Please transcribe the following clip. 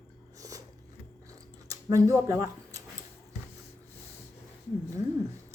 มันยวบแล้วอะ